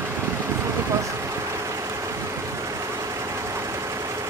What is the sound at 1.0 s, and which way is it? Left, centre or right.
Vehicle, right.